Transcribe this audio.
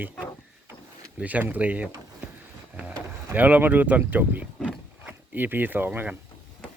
หรือช่างตรีครับ เดี๋ยวเรามาดูตอนจบอีก EP 2แล้วกัน